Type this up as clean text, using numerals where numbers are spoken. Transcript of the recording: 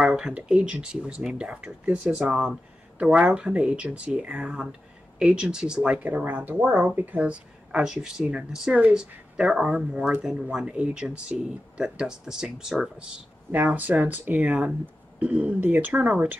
Wild Hunt Agency was named after. This is on the Wild Hunt Agency and agencies like it around the world because, as you've seen in the series, there are more than one agency that does the same service. Now, since in The Eternal Return,